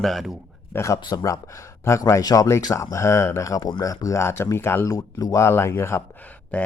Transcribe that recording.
ณาดูนะครับสำหรับถ้าใครชอบเลข 35 นะครับผมนะเพื่ออาจจะมีการหลุดหรือว่าอะไรเงี้ยครับแต่